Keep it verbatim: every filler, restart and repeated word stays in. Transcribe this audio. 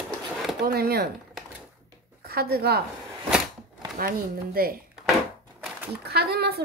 꺼내면 카드가 많이 있는데 이 카드 맛으로.